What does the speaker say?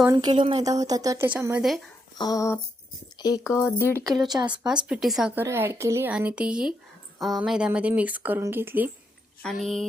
2 kilo मैदा होता तर त्याच्यामध्ये एक 1.5 किलोच्या आसपास पिठी साखर ॲड केली आणि तीही मैद्यामध्ये मिक्स करून घेतली. आणि.